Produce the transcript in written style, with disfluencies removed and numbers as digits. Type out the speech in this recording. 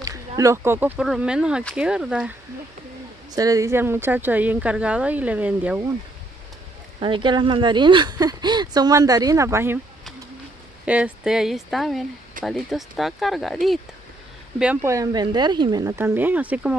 Los cocos por lo menos aquí, ¿verdad? Se le dice al muchacho ahí encargado y le vende a uno. Así que las mandarinas son mandarinas, pa' Jimena. Ahí está, miren, el palito está cargadito. Bien pueden vender, Jimena, también, así como